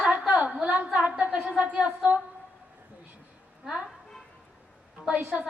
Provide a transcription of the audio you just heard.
हट्ट, मुलांचा हट्ट कशासाठी असतो? हा, पैशासाठी.